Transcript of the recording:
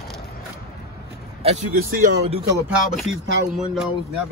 As you can see, we do cover power seats, power windows,